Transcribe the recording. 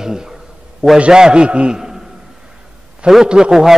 وجاهه، فيطلق.